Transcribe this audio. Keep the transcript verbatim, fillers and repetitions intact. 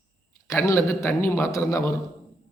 கண்ணிலேருந்து தண்ணி மாத்திரம்தான் வரும்.